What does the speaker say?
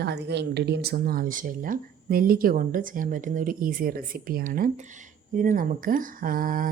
അധികം ഇൻഗ്രീഡിയൻസ് ഒന്നും ആവശ്യമില്ല. നെല്ലിക്ക കൊണ്ട് ചെയ്യാൻ പറ്റുന്ന ഒരു ഈസി റെസിപ്പിയാണ്. ഇതിന് നമുക്ക്